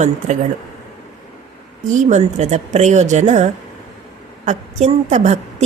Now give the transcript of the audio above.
ಮಂತ್ರಗಳು. ಈ ಮಂತ್ರದ ಪ್ರಯೋಜನ ಅತ್ಯಂತ ಭಕ್ತಿ.